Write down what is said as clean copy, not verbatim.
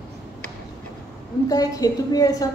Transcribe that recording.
उनका एक हेतु भी ऐसा।